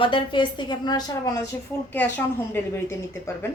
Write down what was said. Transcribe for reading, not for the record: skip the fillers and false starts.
আমাদের পেজ থেকে আপনারা সারা বাংলাদেশে full cash on home ডেলিভারিতে নিতে পারবেন।